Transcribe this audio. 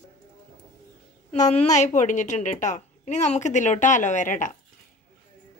നന്നായി പൊടിഞ്ഞിട്ടുണ്ട് കേട്ടോ. ഇനി നമുക്കിതിലോട്ട് അലോവേര ഇടാം.